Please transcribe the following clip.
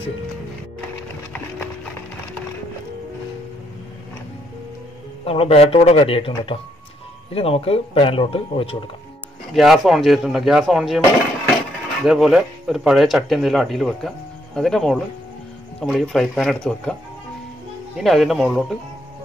നമ്മുടെ ബാറ്റർ കൂടെ റെഡി ആയിട്ടുണ്ട് കേട്ടോ. ഇനി നമുക്ക് പാനിലോട്ട് ഒഴിച്ചു കൊടുക്കാം. ഗ്യാസ് ഓൺ ചെയ്തിട്ടുണ്ട്. ഗ്യാസ് ഓൺ ചെയ്യുമ്പോൾ ഇതേപോലെ ഒരു പഴയ ചട്ടി എന്തെങ്കിലും അടിയിൽ വെക്കുക. അതിന്റെ മുകളിൽ നമ്മൾ ഈ ഫ്രൈ പാൻ എടുത്ത് വെക്കുക. ഇനി അതിന്റെ മുകളിലോട്ട്